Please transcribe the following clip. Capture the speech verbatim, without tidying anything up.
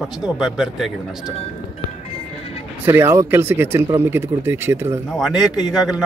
ಪಕ್ಷದ ಒಬ್ಬ ಅಭ್ಯರ್ಥಿಯಾಗಿದ್ದೇನೆ ಅಷ್ಟೇ. ಸರ್, ಯಾವ ಕೆಲಸಕ್ಕೆ ಹೆಚ್ಚಿನ ಪ್ರಾಮುಖ್ಯತೆ ಕೊಡ್ತೀರಿ ಕ್ಷೇತ್ರದಾಗ? ನಾವು ಅನೇಕ ಈಗಾಗಲೇ.